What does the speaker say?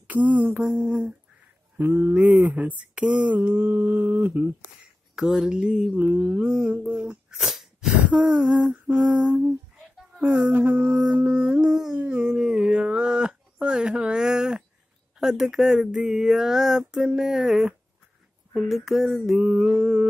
की बात हमने हंस के नहीं कर ली। हाय हाय, हद कर दिया आपने, हद कर दिया।